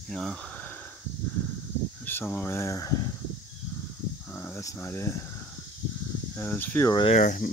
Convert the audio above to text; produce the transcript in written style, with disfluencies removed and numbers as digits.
You know, there's some over there. That's not it. Yeah, there's a few over there.